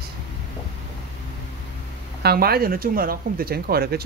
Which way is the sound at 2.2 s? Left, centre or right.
Right.